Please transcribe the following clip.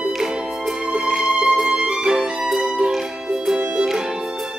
(no speech)